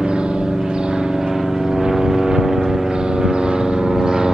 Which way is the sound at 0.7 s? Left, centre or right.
Right.